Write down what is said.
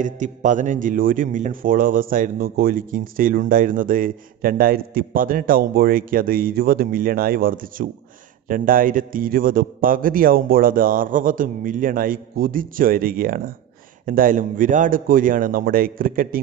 2015-ൽ 1 million ഫോളോവേഴ്സായിരുന്നു കോഹ്ലിക്ക് ഇൻസ്റ്റയിൽ ഉണ്ടായിരുന്നത്. 2018 ആവുമ്പോഴേക്ക് അത് 20 മില്യണായി വർദ്ധിച്ചു. 2020 പകുതിയാവുമ്പോൾ അത് 60 മില്യണായി കുതിച്ചു വരികയാണ്. എന്തായാലും വിരാട് കോഹ്ലിയാണ് നമ്മുടെ ക്രിക്കറ്റിംഗ്.